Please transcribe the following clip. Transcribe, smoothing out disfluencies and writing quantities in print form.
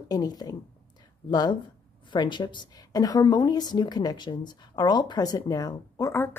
Anything. Love, friendships, and harmonious new connections are all present now or are